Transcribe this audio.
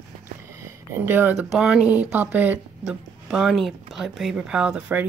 And the Bonnie puppet, the Bonnie Paperpal, the Freddy